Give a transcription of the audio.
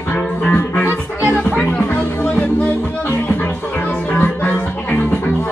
Fits together perfectly. Boy that played with us on.